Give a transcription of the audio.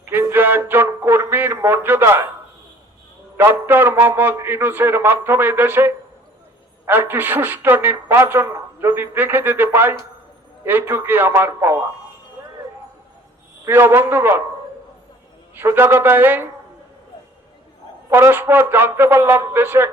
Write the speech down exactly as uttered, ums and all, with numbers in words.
কিন্তু একজন কর্মীর মর্যাদায় ডক্টর মোহাম্মদ ইউনূসের মাধ্যমে দেশে একটি সুষ্ঠু নির্বাচন যদি দেখে যেতে পাই, এইটুকুই আমার পাওয়া। প্রিয় বন্ধুগণ, সোজা কথা এই, পরস্পর জানতে পারলাম দেশে।